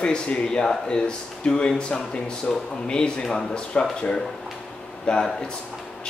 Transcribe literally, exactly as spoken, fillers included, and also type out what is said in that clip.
Surface area is doing something so amazing on the structure that it's